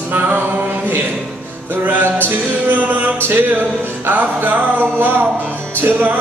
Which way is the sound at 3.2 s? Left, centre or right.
Right.